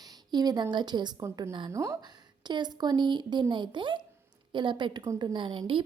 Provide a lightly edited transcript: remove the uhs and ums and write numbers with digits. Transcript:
ఈ విధంగా చేసుకుంటున్నాను. చేసుకొని దీన్ని అయితే ఇలా పెట్టుకుంటున్నానండి.